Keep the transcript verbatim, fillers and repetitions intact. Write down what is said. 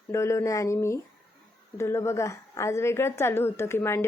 डोलोने आणि मी. डोलो बघा, आज वेगळंच चालू होतं की मांडी.